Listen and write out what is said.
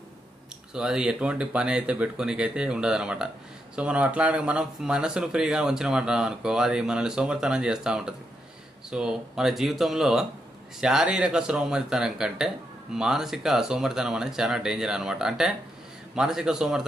So అది ఎటువంటి పని అయితే పెట్టుకోనికైతే ఉండదన్నమాట. సో మనం అట్లా మనం మనసును ఫ్రీగా ఉంచినామంటాం అనుకో, అది మనల్ని సోమరితనం చేస్తూ ఉంటుంది. సో మన జీవితంలో శారీరక సోమరితనం కంటే మానసిక సోమరితనం అనేది చాలా డేంజర్ అనమాట. అంటే మానసిక సోమరితనం.